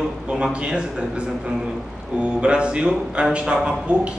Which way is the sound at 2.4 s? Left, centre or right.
Centre.